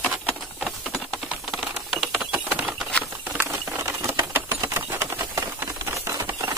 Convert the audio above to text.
(no speech)